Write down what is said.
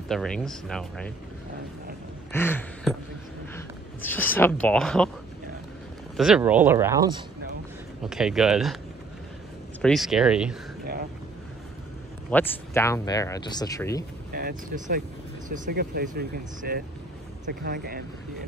The rings? No, right? I don't think so. It's just a ball. Yeah. Does it roll around? No. Okay, good. It's pretty scary. Yeah. What's down there? Just a tree? Yeah, it's just like a place where you can sit. It's like kind of like an amphitheater.